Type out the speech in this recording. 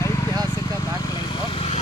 ಐತಿಹಾಸಿಕ ದಾಖಲೆ ಇದು.